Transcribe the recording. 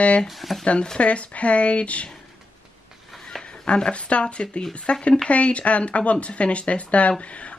I've done the first page and I've started the second page, and I want to finish this now.